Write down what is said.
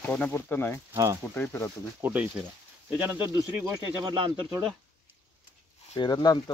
दाखवण्यापुरतं नाही, कुठेही फिरा तुम्ही. कुठेही फिरा. त्याच्यानंतर दुसरी गोष्ट, याच्यामधलं अंतर थोडं पेऱ्यातलं अंतर.